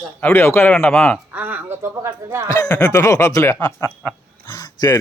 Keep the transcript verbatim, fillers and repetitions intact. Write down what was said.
அப்படியா? உட்கார வேண்டாமா? ஆ, அங்கே தொப்பை காலத்துல. தெப்ப குளத்துலையா? சரி.